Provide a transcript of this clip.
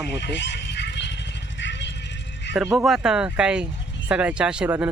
होते. तर बघू आता काय सगळ्याच्या आशीर्वादानं.